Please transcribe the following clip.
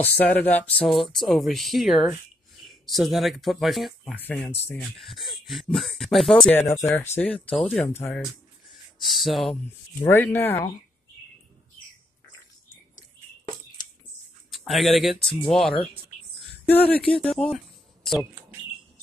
Set it up so it's over here, so then I can put my fan stand, my phone stand up there. See, I told you I'm tired. So right now, I gotta get some water. Gotta get that water. So.